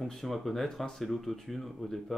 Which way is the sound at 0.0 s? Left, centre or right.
Centre.